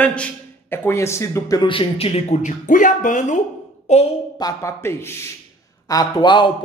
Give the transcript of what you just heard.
É conhecido pelo gentílico de cuiabano ou papa-peixe. A atual